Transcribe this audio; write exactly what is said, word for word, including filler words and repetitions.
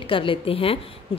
कर लेते हैं।